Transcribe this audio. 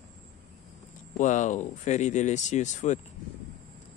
Wow, very delicious food.